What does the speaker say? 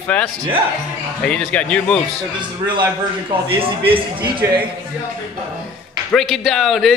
Fest. Yeah. And you just got new moves. So this is the real life version called Issy Bissy DJ. Break it down,